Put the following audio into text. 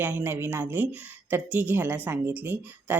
आहे नवीन आली, तर ती घ्यायला सांगितली. तर.